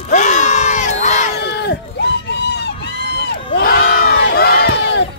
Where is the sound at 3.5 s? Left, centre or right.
Left.